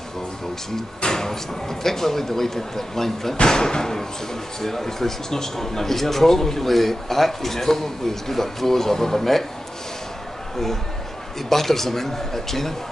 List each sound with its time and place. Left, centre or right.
1.0 s a man's voice: centre
11.4 s a man's voice: centre